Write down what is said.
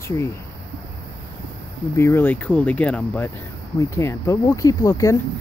Tree. Would be really cool to get them, but we can't. But we'll keep looking.